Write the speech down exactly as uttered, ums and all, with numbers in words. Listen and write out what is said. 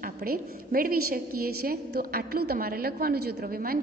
આપણે મેળવી શકીએ છીએ. તો આટલું તમારે લખવાનું. જો દ્રવ્યમાન.